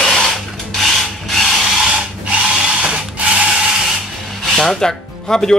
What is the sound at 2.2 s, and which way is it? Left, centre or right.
Tools, right.